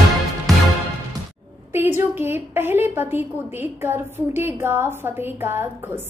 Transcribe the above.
तेजो के पहले पति को देखकर फूटेगा फतेह का गुस्सा।